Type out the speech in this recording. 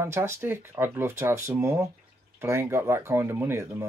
Fantastic. I'd love to have some more, but I ain't got that kind of money at the moment.